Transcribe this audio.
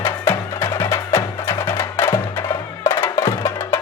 (no speech)